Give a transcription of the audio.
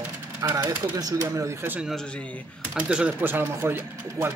Agradezco que en su día me lo dijesen, no sé si antes o después a lo mejor.